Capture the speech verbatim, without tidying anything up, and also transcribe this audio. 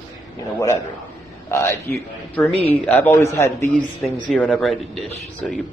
you know, whatever. Uh, if you, for me, I've always had these things here whenever I did dish. So you